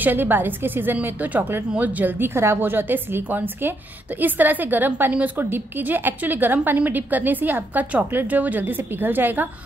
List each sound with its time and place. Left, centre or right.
0.0 s a woman's voice: right